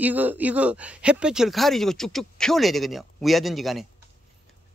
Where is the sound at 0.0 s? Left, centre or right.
Centre.